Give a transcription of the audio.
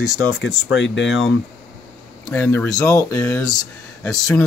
Stuff gets sprayed down, and the result is, as soon